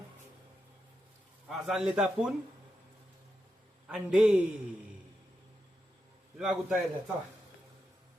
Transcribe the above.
आज आणले तर आपण अंडे. लागू तयार. चला.